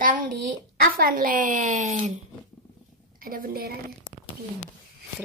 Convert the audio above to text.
Datang di Avanland. Ada benderanya.